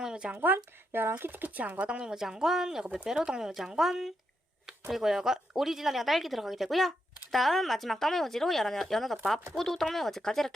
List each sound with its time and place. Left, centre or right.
0.0 s a sound: centre
0.3 s speech: right
2.0 s speech: centre